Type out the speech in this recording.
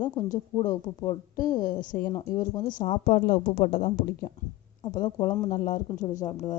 கொஞ்சம் கூட உப்பு போட்டு செய்யணும். இவருக்கு வந்து சாப்பாடில் உப்பு போட்டால் தான் பிடிக்கும். அப்போ தான் குழம்பு நல்லாயிருக்குன்னு சொல்லி சாப்பிடுவார்.